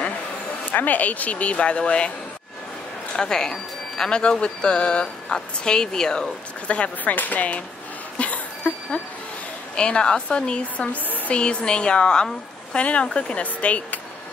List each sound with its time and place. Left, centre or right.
0.7 s a woman's voice: left
3.2 s speech: centre
6.7 s a woman's voice: left
8.2 s a sound: left
9.8 s a woman's voice: centre